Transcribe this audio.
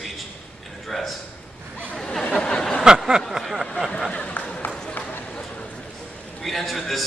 Speech and address. We entered this